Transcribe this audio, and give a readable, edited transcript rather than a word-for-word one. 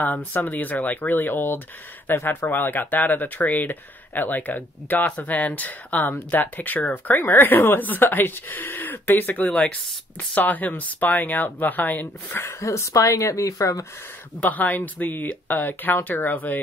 Some of these are like really old that I've had for a while. I got that at a trade at like a goth event. That picture of Kramer was, I basically like saw him spying at me from behind the counter of a